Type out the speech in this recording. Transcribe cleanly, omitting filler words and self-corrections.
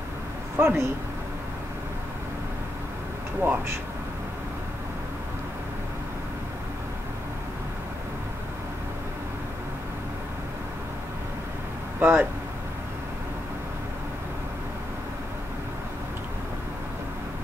Funny to watch. But.